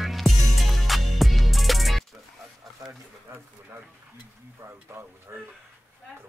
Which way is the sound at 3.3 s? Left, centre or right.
Right.